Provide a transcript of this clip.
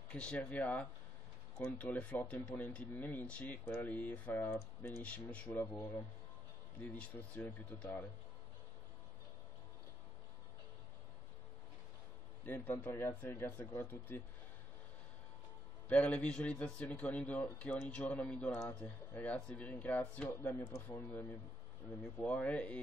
Che servirà contro le flotte imponenti di nemici. Quella lì farà benissimo il suo lavoro di distruzione più totale. E intanto ragazzi, ringrazio ancora tutti per le visualizzazioni che ogni giorno mi donate. Ragazzi, vi ringrazio dal mio profondo del mio cuore.